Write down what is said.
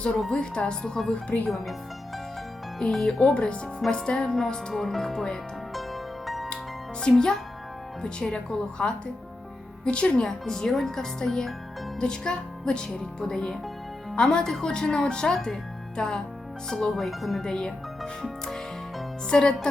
Зорових та слухових прийомів і образів, майстерно створених поетом. Сім'я — вечеря коло хати, вечірня зіронька встає, дочка вечерять подає, а мати хоче научати, та соловейко не дає. Серед